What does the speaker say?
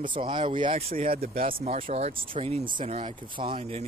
Ohio, we actually had the best martial arts training center I could find.